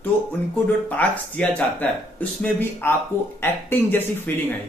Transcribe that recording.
तो उनको जो टास्क दिया जाता है उसमें भी आपको एक्टिंग जैसी फीलिंग आई।